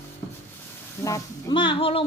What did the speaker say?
Lat ma ho lo.